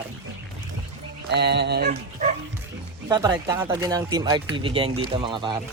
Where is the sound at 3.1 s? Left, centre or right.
Centre.